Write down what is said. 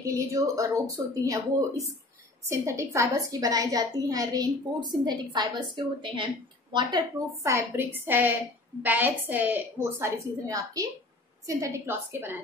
के लिए जो रोप्स होती हैं वो इस सिंथेटिक फाइबर्स की बनाई जाती हैं। Raincoat synthetic fibres के होते हैं, water proof fabrics है, बैग्स है, वो सारी चीजें आपकी सिंथेटिक क्लॉथ्स के बनाए।